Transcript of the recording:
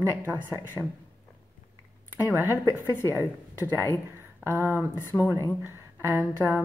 Neck dissection. Anyway, I had a bit of physio today, this morning, and